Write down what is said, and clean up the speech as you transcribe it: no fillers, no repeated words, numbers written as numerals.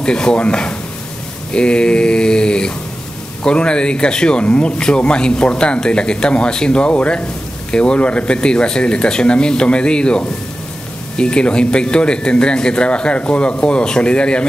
Que con una dedicación mucho más importante de la que estamos haciendo ahora, que vuelvo a repetir, va a ser el estacionamiento medido y que los inspectores tendrán que trabajar codo a codo solidariamente.